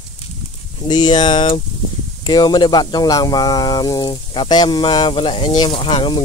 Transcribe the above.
Đi kêu mấy đứa bạn trong làng và cả tem với lại anh em họ hàng mình.